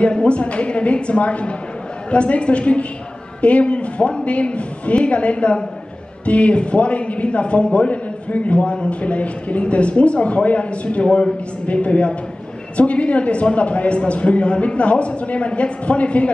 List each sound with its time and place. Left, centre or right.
0.0 s a woman's voice: left